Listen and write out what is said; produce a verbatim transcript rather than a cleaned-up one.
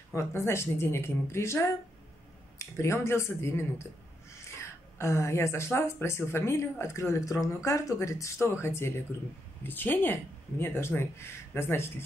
Вот, назначенный день я к нему приезжаю, прием длился две минуты. Я зашла, спросил фамилию, открыл электронную карту, говорит, что вы хотели? Я говорю, лечение? Мне должны назначить лечение.